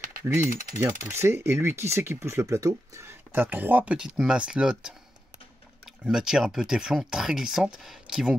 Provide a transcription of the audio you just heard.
Lui vient pousser, et lui, qui c'est qui pousse le plateau? Tu as trois petites masselottes, matière un peu téflon, très glissante, qui vont